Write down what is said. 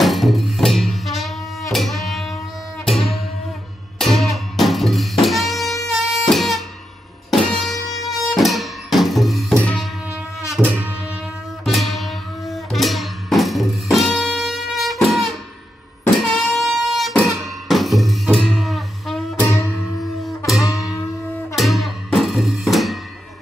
(no speech)